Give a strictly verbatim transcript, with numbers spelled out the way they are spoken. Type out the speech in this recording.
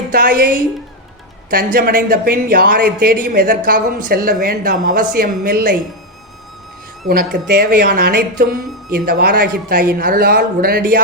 தாயை தஞ்சமடைந்த பின் யாரை தேடியும் எதற்காகவும் செல்ல வேண்டாம், அவசியம் இல்லை. உனக்கு தேவையான அனைத்தும் இந்த வாராகி தாயின் அருளால் உடனடியாக.